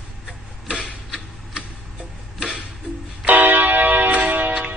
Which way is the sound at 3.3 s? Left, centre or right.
Right.